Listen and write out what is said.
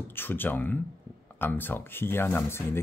추정 암석, 희귀한 암석인데.